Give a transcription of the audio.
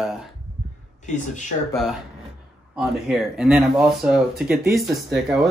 Piece of Sherpa onto here. And then I've also, to get these to stick, I was